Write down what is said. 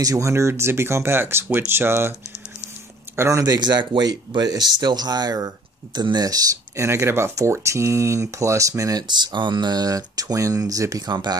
2200 Zippy Compacts, which I don't know the exact weight, but it's still higher than this. And I get about 14 plus minutes on the twin Zippy Compact.